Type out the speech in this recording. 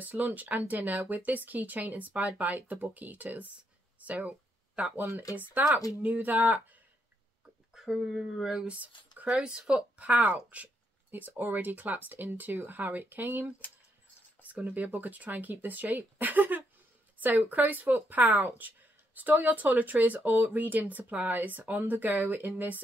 Lunch and dinner with this keychain inspired by the Book Eaters. So that one is that. We knew that. Crowsfoot pouch. It's already collapsed into how it came. It's going to be a bugger to try and keep this shape. So Crowsfoot pouch. Store your toiletries or reading supplies on the go in this